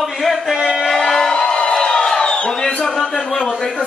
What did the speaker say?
Mi gente. Comienza el round de nuevo, 30.